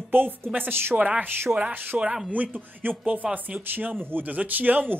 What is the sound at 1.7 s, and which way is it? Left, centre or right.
Speech, right.